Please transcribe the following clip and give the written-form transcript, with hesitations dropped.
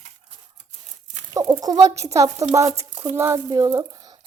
Okuma kitapta artık kullanmıyorum.